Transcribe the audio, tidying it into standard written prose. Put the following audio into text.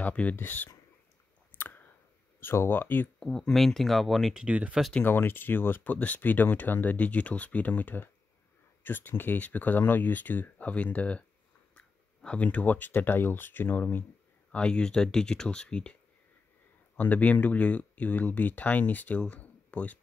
Happy with this. So main thing I wanted to do, the first thing I wanted to do was put the speedometer on the digital speedometer, just in case, because I'm not used to having to watch the dials, do you know what I mean? I use the digital speed. On the BMW it will be tiny still, but it's